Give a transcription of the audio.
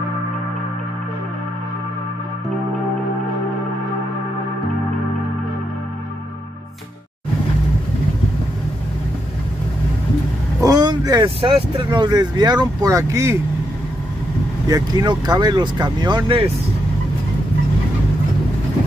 Un desastre, nos desviaron por aquí. Y aquí no caben los camiones.